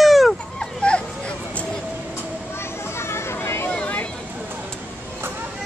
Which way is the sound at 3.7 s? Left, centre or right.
Left.